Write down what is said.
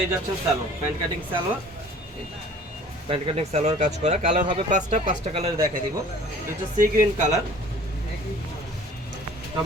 পেয়ে যাচ্ছেন salwar, pant cutting salwar, pant cutting salwar কাজ করা। কালার হবে পাঁচটা, পাঁচটা কালার দেখা দিব। এটা হচ্ছে sea green colour.